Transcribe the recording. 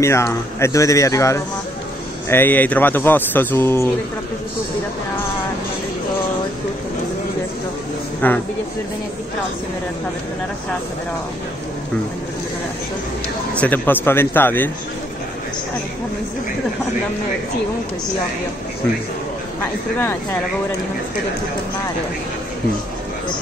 Milano. E dove devi arrivare? Roma. E hai trovato posto su... Sì, perché l'ho preso subito appena mi hanno detto il tutto, ho preso il biglietto. Ah. Ho il biglietto per venerdì prossimo in realtà per tornare a casa, però voglio prenderlo adesso. Siete un po' spaventati? Non fanno questa domanda a me. Sì, comunque sì, ovvio. Ma il problema è, cioè, la paura di non poter più tornare.